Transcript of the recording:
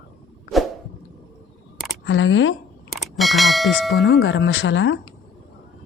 అలాగే ఒక half tea spoon garam masala.